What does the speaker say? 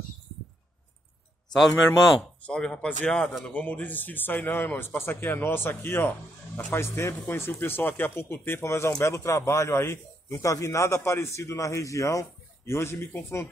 Salve, meu irmão. Salve, rapaziada. Não vamos desistir disso aí não, irmão. Esse espaço aqui é nosso aqui, ó. Já faz tempo, conheci o pessoal aqui há pouco tempo, mas é um belo trabalho aí. Nunca vi nada parecido na região e hoje me confrontei.